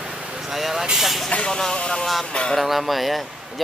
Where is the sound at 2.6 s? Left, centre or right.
Centre.